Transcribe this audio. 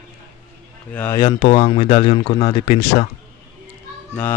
Kaya yan po ang medalyon ko na depensa na.